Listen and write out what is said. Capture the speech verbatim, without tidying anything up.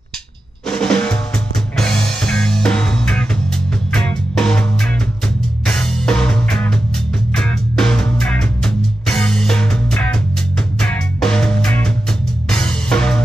(no speech)